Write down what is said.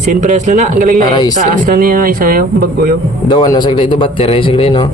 Same price na na, galing na. Aray, taas na niya, isa yo, bago yo. Daw ano, saglit ito battery, saglit, no?